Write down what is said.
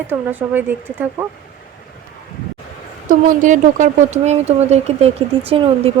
তোমরা সবাই দেখতে থাকো। তো মন্দিরে ঢোকার প্রথমে আমি তোমাদেরকে দেখিয়ে দিচ্ছি নন্দী।